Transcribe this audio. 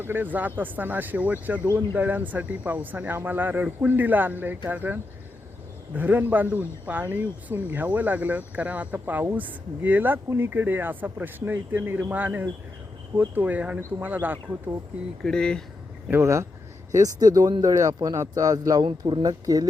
कडे जात असताना शेवटच्या दोन दळ्यांसाठी पावसाने आम्हाला रडकुंडीला आणलंय, कारण धरण बांधून पाणी उपसून घ्यावं लागलं, कारण आता पाऊस गेला कुणीकडे असा प्रश्न इथे निर्माण होतोय. आणि तुम्हाला दाखवतो की इकडे हे बघा, हेच ते दोन दळे आपण आता आज लावून पूर्ण केले.